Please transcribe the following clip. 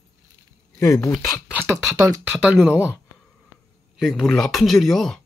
야, 이거 뭐 다 딸려 나와. 야, 이거 뭐 라푼젤이야.